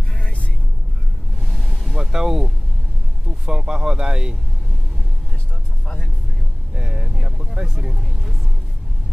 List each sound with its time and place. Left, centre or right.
0.2 s vehicle: left
1.9 s a sound: centre
3.4 s speech: centre
6.7 s vehicle: centre